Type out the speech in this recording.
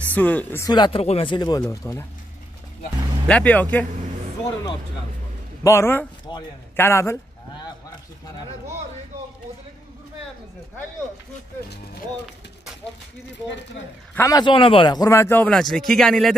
Suvlattirib qo'ymasanglar bo'ldi, o'rtoqlar. Lapi aka. Zo'rini olib chiqamiz. Bormi? Bor yana. Karabil? Ha, вообще karabil. Bor, endi Odil aka ulgurmayapmiz. Tayyor, to'rtta bor, olib kerak bor. Hammasi ona bola, hurmatli obunachilar. Kelganinglarda.